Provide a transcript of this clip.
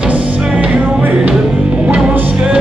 See we were scared.